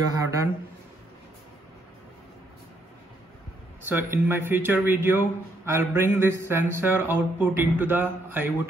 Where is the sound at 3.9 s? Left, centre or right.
Centre.